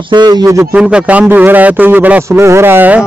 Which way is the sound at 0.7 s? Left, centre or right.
Centre.